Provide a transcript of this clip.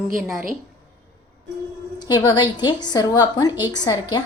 घेणार आहे. हे बघा, इथे सर्व आपण एकसारख्या.